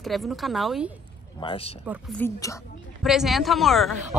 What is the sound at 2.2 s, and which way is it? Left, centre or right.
Speech, centre.